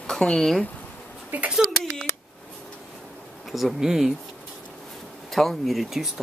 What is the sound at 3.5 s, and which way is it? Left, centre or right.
Speech, centre.